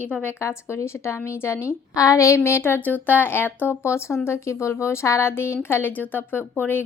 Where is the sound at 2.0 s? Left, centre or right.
Left.